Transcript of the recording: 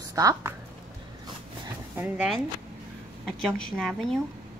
Stop. And then at Junction Avenue.